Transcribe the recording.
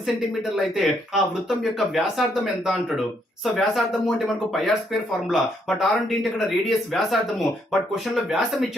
సెంటీమీటర్లు అయితే ఆ వృత్తం యొక్క వ్యాసార్థం ఎంత అంటాడు. సో వ్యాసార్థము అంటే మనకు pi r square formula, but r అంటే ఏంటి ఇక్కడ రేడియస్ వ్యాసార్థము, బట్ క్వశ్చన్ లో వ్యాసం ఇచ్చాడు.